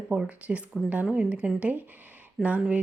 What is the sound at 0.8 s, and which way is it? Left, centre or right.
Speech, centre.